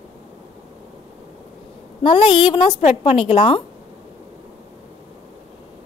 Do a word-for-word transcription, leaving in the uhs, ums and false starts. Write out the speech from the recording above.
நல்லா ஈவனாக ஸ்ப்ரெட் பண்ணிக்கலாம்.